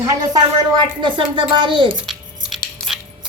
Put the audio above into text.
झालं सामान वाटणं समजा बारीक.